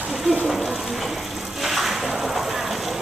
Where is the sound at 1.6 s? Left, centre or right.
Centre.